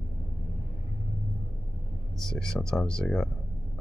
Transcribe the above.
Let's see, sometimes they got.